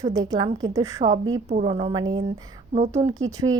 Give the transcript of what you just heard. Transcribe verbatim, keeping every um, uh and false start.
দেখলাম, কিন্তু সবই পুরনো, মানে নতুন কিছুই।